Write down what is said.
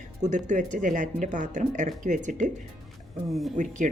കുതിർത്ത് വെച്ച ജെലാറ്റിന്റെ പാത്രം ഇറക്കി വെച്ചിട്ട് ഉരുക്കിയെടുക്കും.